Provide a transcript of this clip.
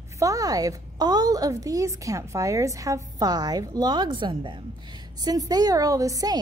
5. All of these campfires have 5 logs on them. Since they are all the same,